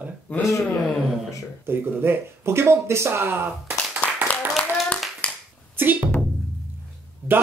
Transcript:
That's true. Yeah, for sure. ということで、ポケモンでした。次。